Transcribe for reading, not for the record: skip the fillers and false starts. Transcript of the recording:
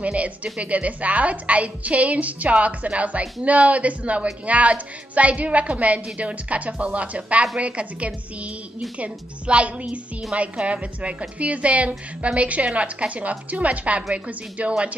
Minutes to figure this out. I changed chalks and I was like, no, this is not working out. So I do recommend you don't cut off a lot of fabric. As you can see, you can slightly see my curve. It's very confusing, but make sure you're not cutting off too much fabric because you don't want